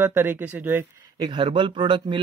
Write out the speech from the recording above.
तरीके से जो है एक हर्बल प्रोडक्ट मिला।